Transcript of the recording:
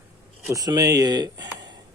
उसमें ये।